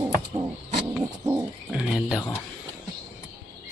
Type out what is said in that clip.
এই দেখো।